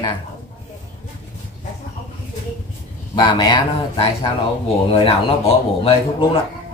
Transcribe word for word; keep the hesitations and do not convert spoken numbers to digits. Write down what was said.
Nè, bà mẹ nó tại sao nó bùa người nào nó bỏ bùa mê thuốc lú đó.